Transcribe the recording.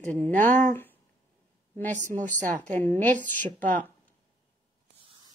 D-tenna Mass Musa, tanemmirt, je sais pas.